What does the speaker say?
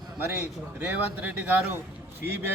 మరి రేవంత్ రెడ్డి గారు సిబిఐ.